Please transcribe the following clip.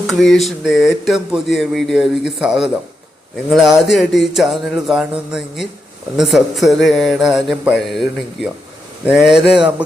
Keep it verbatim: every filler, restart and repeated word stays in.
ക്രിയേഷന്റെ ഏറ്റവും പുതിയ വീഡിയോയിലേക്ക് സ്വാഗതം. നിങ്ങൾ ആദ്യമായിട്ട് ഈ ചാനൽ കാണുന്നെങ്കിൽ ഒന്ന് സബ്സ്ക്രൈബ് ചെയ്യണ കാര്യം പരിഗണിക്കുക. നേരെ നമുക്ക്.